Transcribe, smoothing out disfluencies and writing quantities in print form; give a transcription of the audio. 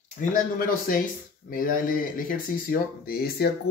En la número 6 me da el ejercicio de S a Q.